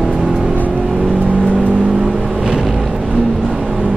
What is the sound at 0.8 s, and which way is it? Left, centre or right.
Vehicle, centre.